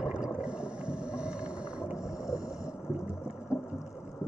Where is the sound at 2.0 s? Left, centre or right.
Left.